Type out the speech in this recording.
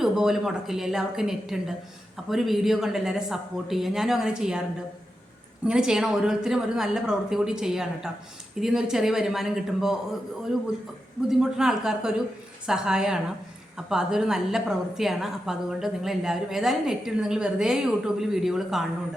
രൂപ പോലും മുടക്കില്ല, എല്ലാവർക്കും നെറ്റുണ്ട്. അപ്പോൾ ഒരു വീഡിയോ കണ്ട് എല്ലാവരും സപ്പോർട്ട് ചെയ്യുക. ഞാനും അങ്ങനെ ചെയ്യാറുണ്ട്. ഇങ്ങനെ ചെയ്യണം. ഓരോരുത്തരും ഒരു നല്ല പ്രവൃത്തി കൂടി ചെയ്യുകയാണ് കേട്ടോ. ഇതിൽ നിന്നൊരു ചെറിയ വരുമാനം കിട്ടുമ്പോൾ ഒരു ബുദ്ധിമുട്ടുന്ന ആൾക്കാർക്കൊരു സഹായമാണ്. അപ്പോൾ അതൊരു നല്ല പ്രവൃത്തിയാണ്. അപ്പോൾ അതുകൊണ്ട് നിങ്ങളെല്ലാവരും ഏതായാലും നെറ്റുണ്ട്, നിങ്ങൾ വെറുതെ യൂട്യൂബിൽ വീഡിയോകൾ കാണുന്നുണ്ട്.